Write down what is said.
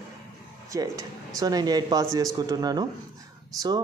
8. So నేను 8 pass చేసుకుంటున్నాను. So.